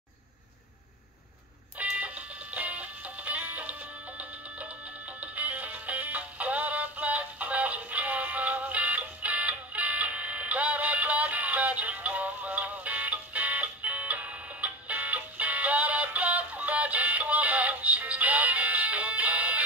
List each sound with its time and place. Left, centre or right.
1.8 s music: right
5.2 s music: right